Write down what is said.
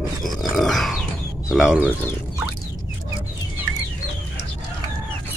Salamat.